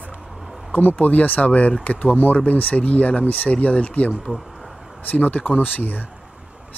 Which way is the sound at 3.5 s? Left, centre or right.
Left.